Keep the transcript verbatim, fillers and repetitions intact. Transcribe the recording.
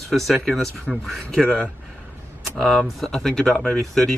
Per second. This can get a, um, I think about maybe thirty.